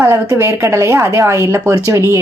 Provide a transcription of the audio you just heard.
அளவுக்கு வேர்க்கடலையை அதே ஆயிலில் பொரிச்சு வெளியே.